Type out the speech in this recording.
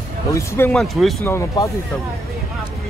여기 수백만 조회수 나오는 바도 있다고.